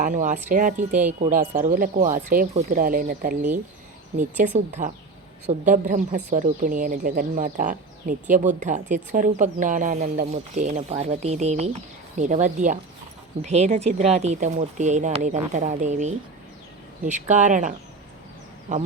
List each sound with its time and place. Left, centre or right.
0.0 s speech: right